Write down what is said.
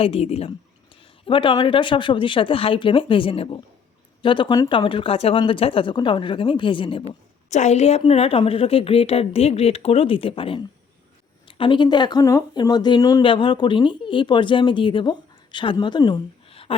দিয়ে দিলাম। এবার টমেটোটাও সব সবজির সাথে হাই ফ্লেমে ভেজে নেব। যতক্ষণ টমেটোর কাঁচা গন্ধ যায় ততক্ষণ টমেটোটাকে আমি ভেজে নেব। চাইলে আপনারা টমেটোটাকে গ্রেটার দিয়ে গ্রেট করেও দিতে পারেন। আমি কিন্তু এখনও এর মধ্যে নুন ব্যবহার করিনি। এই পর্যায়ে আমি দিয়ে দেবো স্বাদ মতো নুন। আর